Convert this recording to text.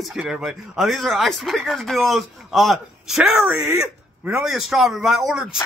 Just kidding, everybody. These are Ice Breakers Duos. Cherry! We normally get strawberry, but I ordered.